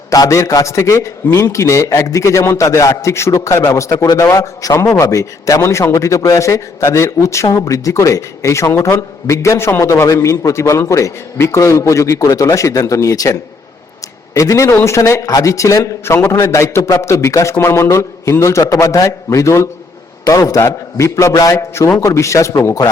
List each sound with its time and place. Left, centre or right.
0.1 s a man's voice: left
5.5 s a man's voice: left
14.3 s a man's voice: left
16.1 s a man's voice: left
20.7 s a man's voice: left